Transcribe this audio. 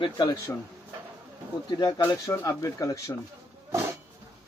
Update collection, প্রতিটা collection update collection.